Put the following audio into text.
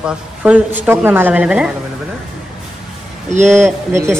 Full stock में माल available है। ये देखिए।